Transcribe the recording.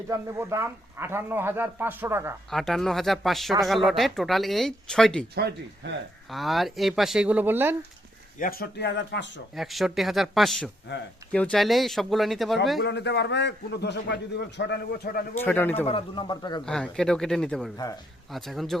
এটা নেবো দাম 58,500 টাকা। 58,500 টাকা লটে টোটাল এই ছয়টি। ছয়টি, হ্যাঁ। আর এই পাশে এগুলো বললেন? 61,500। 61,500। হ্যাঁ। কেউ চাইলেই সবগুলো নিতে পারবে। সবগুলো নিতে পারবে। কোনো দর্শক ভাই যদি বলে ছটা নেবো, ছটা নেবো, এক নাম্বার ছয়টাও নিতে পারবে। আর দু নাম্বার প্যাকেজ। হ্যাঁ, কেটেও কেটে নিতে পারবে। হ্যাঁ। আচ্ছা, এখন।